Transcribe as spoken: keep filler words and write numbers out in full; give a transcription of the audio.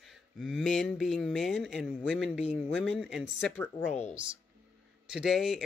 Men being men and women being women and separate roles. Today,